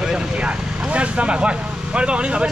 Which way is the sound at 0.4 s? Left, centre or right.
Right.